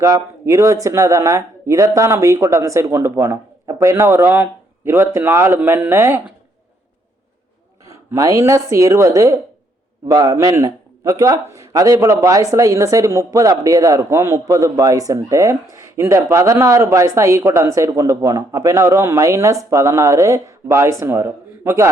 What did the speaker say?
20 சின்னதானே? இதைத்தான் நம்ம ஈக்குவல் அந்த சைடு கொண்டு போகணும். அப்போ என்ன வரும்? 24 மென்னு மைனஸ் 20 மென்னு, ஓகேவா? அதே போல் பாய்ஸில் இந்த சைடு 30 அப்படியே தான் இருக்கும், 30 பாய்ஸ்ன்ட்டு. இந்த 16 பாய்ஸ் தான் ஈக்குவல் அந்த சைடு கொண்டு போகணும். அப்போ என்ன வரும்? மைனஸ் 16 பாய்ஸ்னு வரும், ஓகே.